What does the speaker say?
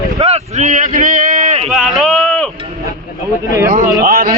Shri Agni. Hello.